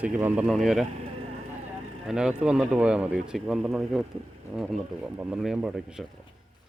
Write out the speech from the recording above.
ഉച്ചയ്ക്ക് 12 മണി വരെ അതിനകത്ത് വന്നിട്ട് പോയാൽ മതി. ഉച്ചയ്ക്ക് 12 മണിക്കകത്ത് വന്നിട്ട് പോകാം. 12 മണിയാകുമ്പോൾ അടയ്ക്കും ക്ഷേത്രം.